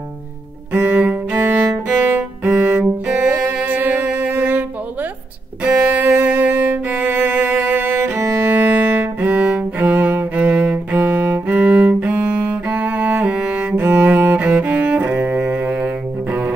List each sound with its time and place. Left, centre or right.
0.7 s music: right
5.8 s music: right
9.8 s cello: right